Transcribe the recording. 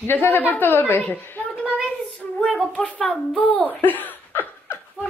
Ya se ha devuelto dos veces. La última vez es luego, por favor. Por